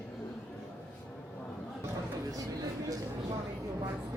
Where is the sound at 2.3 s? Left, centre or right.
Right.